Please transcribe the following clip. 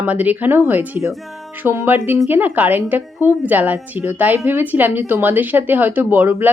আমাদের এখানেও হয়েছিল। সোমবার দিনকে না কারেন্টটা খুব জ্বালাচ্ছিল, তাই ভেবেছিলাম যে তোমাদের সাথে হয়তো বড়।